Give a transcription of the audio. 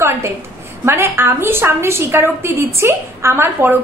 Content, মানে আমি সামনে স্বীকারোক্তি দিচ্ছি আমার।